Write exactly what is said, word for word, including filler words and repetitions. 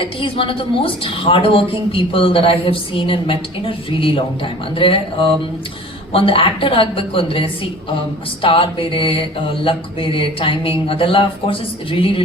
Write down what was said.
He's one of the most hard working people that I have seen and met in a really long time. ಅಂದರೆ ಒಂದು actor ಆಗಬೇಕು ಅಂದರೆ, C, star ಬೇರೆ, luck ಬೇರೆ, timing ಅದೆಲ್ಲ of course is really.